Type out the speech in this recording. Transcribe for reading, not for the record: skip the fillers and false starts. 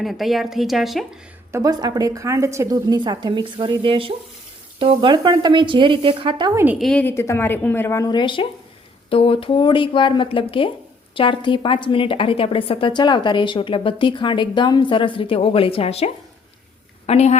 અને તૈયાર થઈ જશે. તો બસ આપણે ખાંડ છે દૂધની સાથે મિક્સ કરી દઈશું. તો ગળપણ તમે જે રીતે ખાતા હોય ને એ રીતે તમારે ઉમેરવાનું રહેશે. તો થોડીક વાર, મતલબ કે 4થી 5 મિનિટ આ રીતે આપણે સતત ચલાવતા રહીશું એટલે બધી ખાંડ એકદમ સરસ રીતે ઓગળી જશે. અને હા.